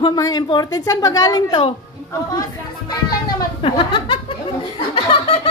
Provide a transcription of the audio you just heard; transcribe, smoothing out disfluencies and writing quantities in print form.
Mga imported. Saan ba galing to? Lang naman po.